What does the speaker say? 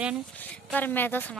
نوں، پر میں دسنا۔